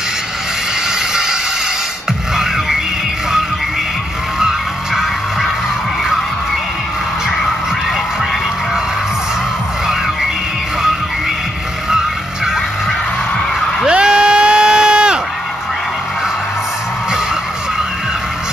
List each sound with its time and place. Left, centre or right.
4.4 s music: centre
13.8 s crowd: centre